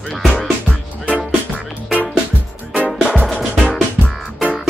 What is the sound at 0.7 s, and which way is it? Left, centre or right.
Music, right.